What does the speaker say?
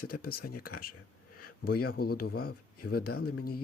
Святе Писання каже: бо я голодував, і ви дали мені.